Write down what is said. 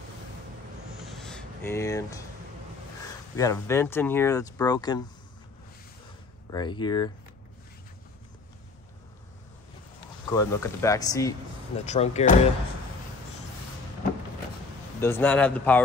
And we got a vent in here that's broken right here. Go ahead and look at the back seat, the trunk area. Does not have the power.